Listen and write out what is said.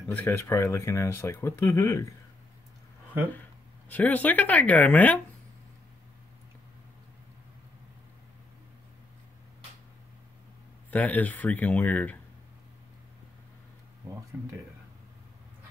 This guy's probably looking at us like, what the heck? Huh? Serious, look at that guy, man. That is freaking weird. Walking Dead.